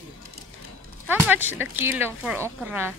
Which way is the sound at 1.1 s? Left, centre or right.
Centre.